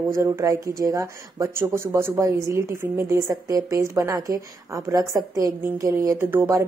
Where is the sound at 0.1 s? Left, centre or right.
Right.